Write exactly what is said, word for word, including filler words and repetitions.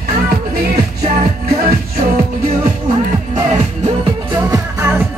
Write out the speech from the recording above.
I don't need to try to control you. Look into my eyes.